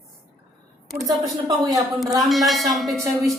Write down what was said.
पुढचा प्रश्न पाहूया आपण. रामला श्यामपेक्षा 20.